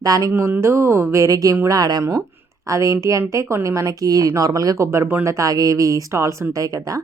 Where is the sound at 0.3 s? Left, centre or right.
Right.